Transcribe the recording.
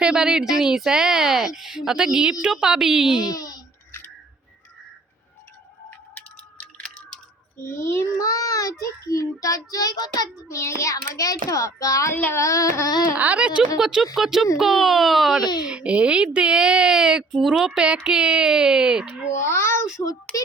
Favourite জিনিস। হ্যাঁ, তাতে গিফটও পাবি। এ মা, যে কিন্ডার জয় কথা তুমি আগে আমাকে ঠকালে। আরে চুপ কর, চুপ কর, চুপ কর। এই দেখ পুরো প্যাকেট। ওয়াও, সত্যি।